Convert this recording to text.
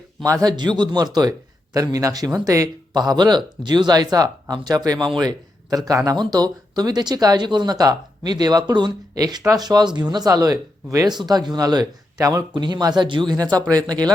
माझा जीव गुदमरतोय. तर मीनाक्षी म्हणते, पहा बरं, जीव जायचा आमच्या प्रेमामुळे. तर कान्हा म्हणतो, तुम्ही त्याची काळजी करू नका, मी देवाकडून एक्स्ट्रा श्वास घेऊनच आलोय, वेळसुद्धा घेऊन आलोय, त्यामुळे कुणीही माझा जीव घेण्याचा प्रयत्न केला.